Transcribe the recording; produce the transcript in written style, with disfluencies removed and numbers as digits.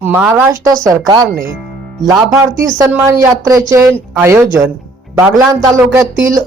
महाराष्ट्र सरकारने लाभार्थी सन्मान यात्रेचे आयोजन बागलाण तालुक्यातील.